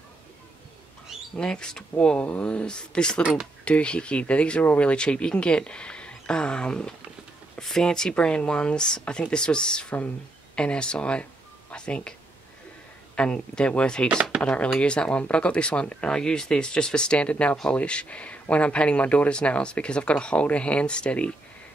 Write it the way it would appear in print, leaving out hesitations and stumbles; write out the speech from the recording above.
Next was this little doohickey. These are all really cheap. You can get fancy brand ones. I think this was from NSI, I think. And they're worth heaps. I don't really use that one, but I got this one, and I use this just for standard nail polish when I'm painting my daughter's nails, because I've got to hold her hand steady.